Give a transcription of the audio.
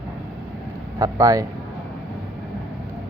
ถัดไป